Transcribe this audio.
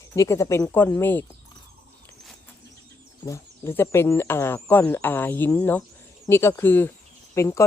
นี่ก็จะเป็นก้อนเมฆ นะหรือจะเป็นก้อนหินเนาะนี่ก็คือเป็นก้อน